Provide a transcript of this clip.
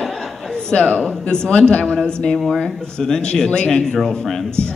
So this one time when I was Namor. So then she had 10 girlfriends.